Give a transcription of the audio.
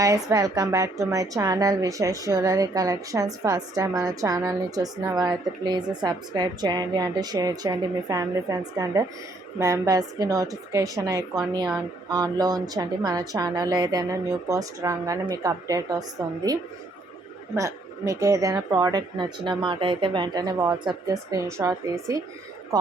Guys, welcome back to my channel Vishesh Jewellery Collections. First time మన ఛానల్ని చూసిన వారైతే ప్లీజ్ సబ్స్క్రైబ్ చేయండి అంటే షేర్ చేయండి మీ ఫ్యామిలీ, ఫ్రెండ్స్కి అండ్ మెంబర్స్కి. నోటిఫికేషన్ ఐకాన్ని ఆన్లో ఉంచండి. మన ఛానల్లో ఏదైనా న్యూ పోస్ట్ రాగానే మీకు అప్డేట్ వస్తుంది. మీకు ఏదైనా ప్రోడక్ట్ నచ్చిన మాట అయితే వెంటనే వాట్సాప్కి స్క్రీన్ షాట్ తీసి.